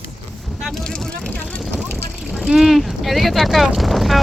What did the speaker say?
আমি ওরে বললাম। এদিকে তাকাও। খাও।